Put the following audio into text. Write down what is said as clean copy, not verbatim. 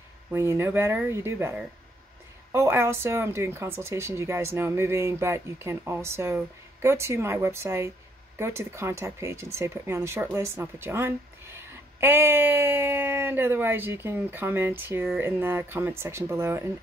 When you know better, you do better. Oh, I also am doing consultations. You guys know I'm moving, but you can also go to my website, go to the contact page and say, put me on the short list, and I'll put you on. And otherwise, you can comment here in the comment section below. And